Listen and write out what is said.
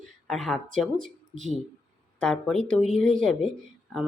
আর half চামচ ঘি। তারপরেই তৈরি হয়ে যাবে।